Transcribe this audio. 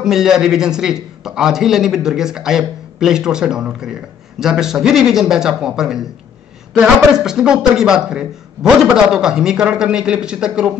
मिल जाए revision series, तो आज ही लर्निंग विद दुर्गेश का app play store से डाउनलोड करिएगा, जहां पे सभी रिवीजन बैच आपको वहां पर मिल जाएगी। तो यहां पर इस प्रश्न के उत्तर की बात करें, भोज्य पदार्थों का हिमीकरण करने के लिए प्रशीतक के रूप।